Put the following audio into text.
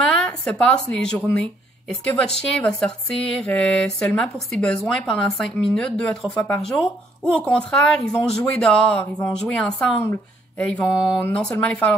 Comment se passent les journées? Est-ce que votre chien va sortir seulement pour ses besoins pendant 5 minutes, 2 à 3 fois par jour? Ou au contraire, ils vont jouer dehors, ils vont jouer ensemble, ils vont non seulement aller faire